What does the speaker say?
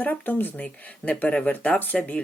Раптом зник, не перевертався більше.